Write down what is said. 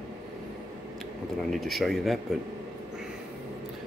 Not that I need to show you that, but.